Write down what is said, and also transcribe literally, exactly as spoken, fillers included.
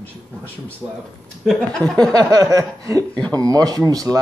Mushroom slab. Mushroom slab.